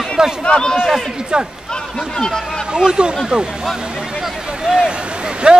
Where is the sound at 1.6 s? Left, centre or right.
Centre.